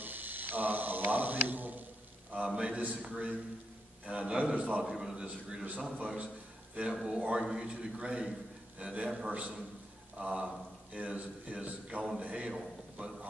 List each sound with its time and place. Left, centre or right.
0.0 s a sound: right
2.3 s a man's voice: right
3.1 s a man's voice: right
4.8 s a man's voice: centre
5.9 s a man's voice: right
6.9 s a man's voice: centre
12.5 s a sound: centre